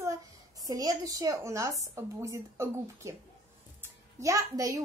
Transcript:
Следующее у нас будет губки. Я даю.